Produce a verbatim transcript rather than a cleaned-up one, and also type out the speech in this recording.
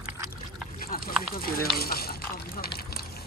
ये देखो।